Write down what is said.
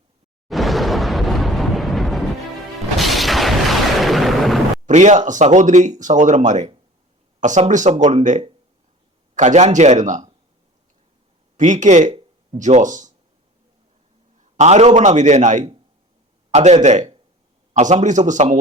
പ്രിയ സഹോദരി സഹോദരന്മാരെ, assemblies of ഗോഡിന്റെ ഖജാൻജിയായിരുന്ന PK Jose ആരോപണ വിധേയനായി അദ്ദേഹത്തെ അസംബ്ലീസ് ഓഫ്